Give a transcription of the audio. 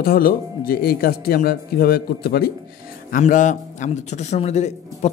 কথা হলো যে এই কাজটি আমরা কিভাবে করতে পারি। আমরা আমাদের ছোটো সোনামণিদের।